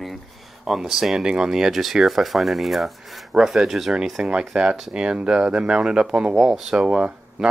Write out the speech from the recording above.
On the sanding on the edges here if I find any rough edges or anything like that, and then mount it up on the wall. So not